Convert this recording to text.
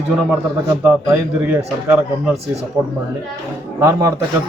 ಜೀವನ ಮಾಡ್ತಾ ಇರ್ತಕ್ಕಂಥ ತಾಯಂದಿರಿಗೆ ಸರ್ಕಾರ ಗಮನಹರಿಸಿ ಸಪೋರ್ಟ್ ಮಾಡಲಿ. ನಾನು ಮಾಡ್ತಕ್ಕಂಥ.